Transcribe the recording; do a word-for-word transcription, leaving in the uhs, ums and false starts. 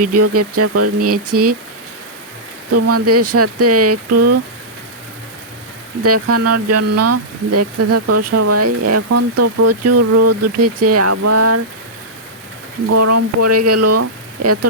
Video capture করে নিয়েছি তোমাদের সাথে একটু দেখানোর জন্য। দেখতে থাকো সবাই। এখন তো প্রচুর রোদ উঠেছে, আবার গরম পড়ে গেল। এত।